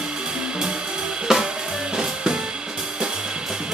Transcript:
(no speech)